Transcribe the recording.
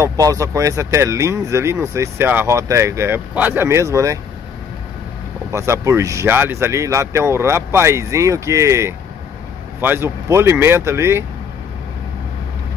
São Paulo só conheço até Lins ali, não sei se a rota é quase a mesma, né? Vamos passar por Jales ali, lá tem um rapazinho que faz o polimento ali.